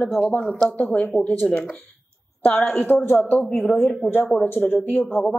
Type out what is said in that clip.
ভগবান উত্ত্যক্ত হয়ে উঠেছিলেন। তারা ইতর যত বিগ্রহের পূজা করেছিল, যদিও ভগবান।